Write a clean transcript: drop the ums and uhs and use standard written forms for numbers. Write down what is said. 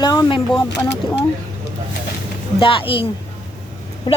Hello, may buong ano to oh. Daing. Wala.